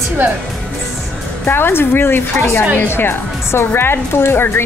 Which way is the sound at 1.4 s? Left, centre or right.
Left.